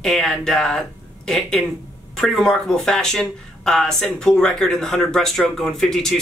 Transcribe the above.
And in pretty remarkable fashion, setting pool record in the 100 breaststroke, going 52.